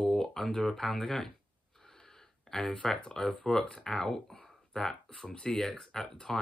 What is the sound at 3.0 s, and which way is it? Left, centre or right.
Speech, centre.